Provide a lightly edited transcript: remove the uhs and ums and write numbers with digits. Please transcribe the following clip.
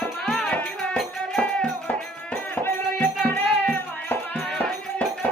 ఎత్తారే.